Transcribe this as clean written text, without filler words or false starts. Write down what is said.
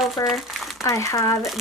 Over, I have